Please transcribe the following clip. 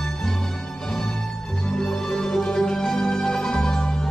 (no speech)